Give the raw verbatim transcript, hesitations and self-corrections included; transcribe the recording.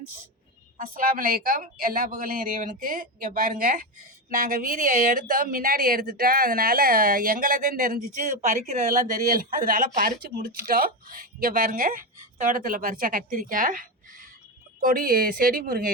அஸ்ஸலாமு அலைக்கும். எல்லா புகழும் இறைவனுக்கு. இங்கே பாருங்கள், நாங்கள் வீடியோ எடுத்தோம், முன்னாடி எடுத்துட்டோம். அதனால் எங்களை தான் தெரிஞ்சிச்சு, பறிக்கிறதெல்லாம் தெரியலை. அதனால் பறித்து முடிச்சிட்டோம். இங்கே பாருங்கள், தோட்டத்தில் பறித்தா கத்திரிக்காய் கொடி, செடி முருங்கை.